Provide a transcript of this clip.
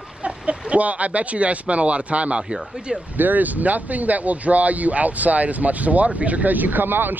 Well, I bet you guys spend a lot of time out here. We do. There is nothing that will draw you outside as much as a water feature because you come out and